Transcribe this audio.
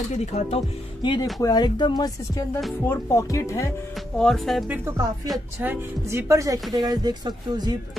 करके दिखाता हूँ। ये देखो यार एकदम मस्त, इसके अंदर 4 पॉकेट है और फैब्रिक तो काफ़ी अच्छा है। जीपर जैकेट है गाइस, देख सकते हो, जिप।